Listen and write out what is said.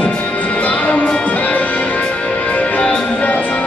A lot of my pain.